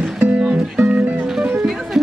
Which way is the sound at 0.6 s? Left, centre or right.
Centre.